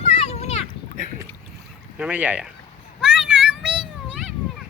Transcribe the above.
มาอยู่เนี่ย ไม่ใหญ่อ่ะ ว่ายน้ำวิ่งเนี่ย